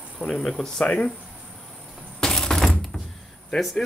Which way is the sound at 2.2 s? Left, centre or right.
Centre.